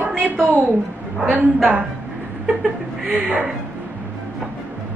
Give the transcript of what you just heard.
Nito. Ganda.